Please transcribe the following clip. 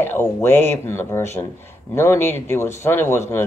Away from the person. No need to do what Sonnyboy's going to